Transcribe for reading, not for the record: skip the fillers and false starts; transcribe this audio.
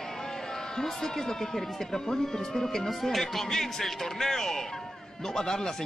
No sé qué es lo que Herbie se propone, pero espero que no sea ¡Que comience el torneo! No va a dar la señal.